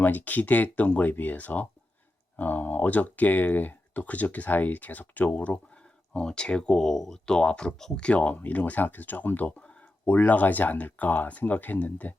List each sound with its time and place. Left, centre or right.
0.0 s speech: left
9.6 s a sound: centre
10.1 s speech: left